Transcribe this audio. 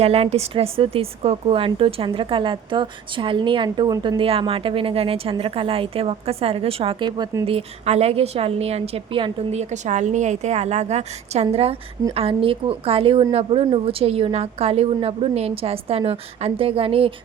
ఎలాంటి స్ట్రెస్ తీసుకోకు అంటూ చంద్రకళతో శాలిని అంటూ ఉంటుంది. ఆ మాట వినగానే చంద్రకళ అయితే ఒక్కసారిగా షాక్ అయిపోతుంది. అలాగే శాలిని అని చెప్పి అంటుంది. ఇక శాలిని అయితే అలాగా చంద్ర, నీకు ఖాళీ ఉన్నప్పుడు నువ్వు చెయ్యు, నాకు ఖాళీ ఉన్నప్పుడు నేను చేస్తాను, అంతేగాని.